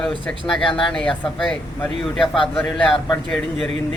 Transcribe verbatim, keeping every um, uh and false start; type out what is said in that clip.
శిక్షణా కేంద్రాన్ని ఎస్ఎఫ్ఐ మరియు యూటీఎఫ్ ఆధ్వర్యంలో ఏర్పాటు చేయడం జరిగింది.